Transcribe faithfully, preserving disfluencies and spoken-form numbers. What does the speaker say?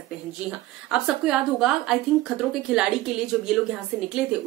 हैं। जी हाँ, आप सबको याद होगा, I think खतरों के खिलाड़ी के लिए जब ये लोग यहाँ से निकले थे।